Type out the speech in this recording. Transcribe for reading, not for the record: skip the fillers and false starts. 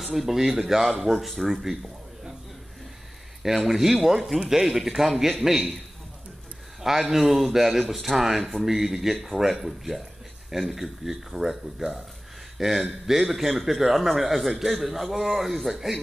Believe that God works through people. And when he worked through David to come get me, I knew that it was time for me to get correct with Jack and to get correct with God. And David came and picked up. I remember I was like, David, he's like, hey,